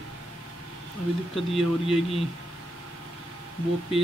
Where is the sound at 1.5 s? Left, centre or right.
Centre.